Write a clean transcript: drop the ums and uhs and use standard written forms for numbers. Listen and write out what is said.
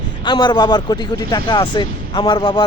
আমার বাবার কোটি কোটি টাকা আছে, আমার বাবার।